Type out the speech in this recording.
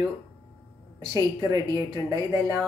Shake ready ആയിട്ടുണ്ട്. ഇതെല്ലാം.